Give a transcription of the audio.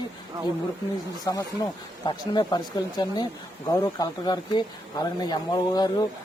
ఈ మురికి నీటి సమస్యను తక్షణమే పరిష్కరించాలని గౌరవ కలెక్టర్ గారికి, అలాగే ఎంఆర్ఓ గారు.